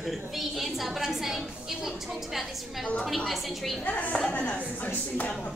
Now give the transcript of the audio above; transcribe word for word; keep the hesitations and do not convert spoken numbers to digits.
the answer, but I'm saying if we talked about this from a twenty-first century... No, no, no, no, no, no. I'm just thinking.